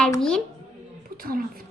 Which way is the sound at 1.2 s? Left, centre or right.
Right.